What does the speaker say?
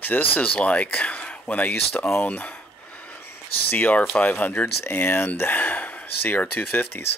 This is like when I used to own CR500s and CR250s.